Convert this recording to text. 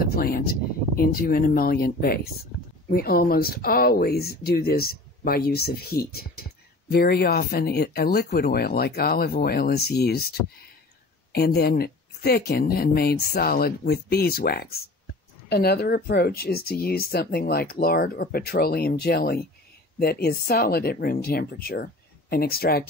The plant into an emollient base. We almost always do this by use of heat. Very often a liquid oil like olive oil is used and then thickened and made solid with beeswax. Another approach is to use something like lard or petroleum jelly that is solid at room temperature and extracted.